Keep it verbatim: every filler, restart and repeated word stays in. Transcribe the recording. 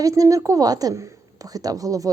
Навіть не міркувати, похитав головою.